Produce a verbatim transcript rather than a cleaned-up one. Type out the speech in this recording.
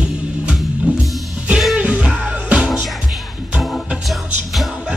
Hit the road, Jack. Don't you come back.